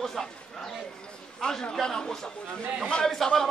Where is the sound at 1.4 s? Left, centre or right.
Left.